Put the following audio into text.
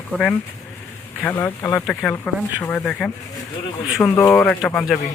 করেন, কালারটা খেয়াল করেন, সবাই দেখেন, খুব সুন্দর একটা পাঞ্জাবি।